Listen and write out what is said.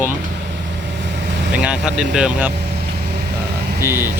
ผม เป็นงานคัดดินเดิมครับ ที่